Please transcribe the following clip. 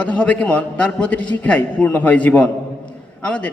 হবে কেমন, তার প্রতিটি শিক্ষাই পূর্ণ হয় জীবন। আমাদের।